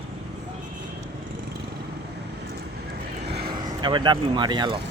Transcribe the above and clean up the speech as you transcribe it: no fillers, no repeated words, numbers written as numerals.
હવે ડાબી મારી હાલો.